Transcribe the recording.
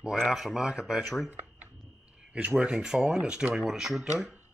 My aftermarket battery is working fine. It's doing what it should do.